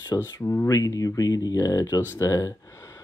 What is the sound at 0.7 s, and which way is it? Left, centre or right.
Speech, left.